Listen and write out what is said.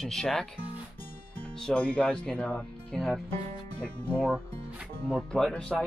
Shack, so you guys can have like more brighter side.